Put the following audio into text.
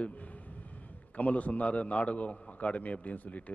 கமல் சொன்னார் நாடகம் அகாடமி அப்படின்னு சொல்லிட்டு.